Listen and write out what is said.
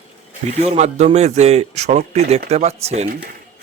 ভিডিওর মাধ্যমে যে সড়কটি দেখতে পাচ্ছেন,